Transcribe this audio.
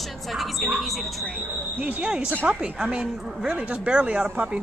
So I think he's going to be easy to train. He's a puppy. I mean, really just barely out of puppy.